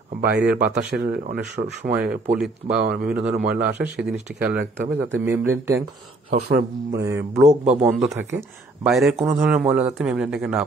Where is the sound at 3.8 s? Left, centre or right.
Centre.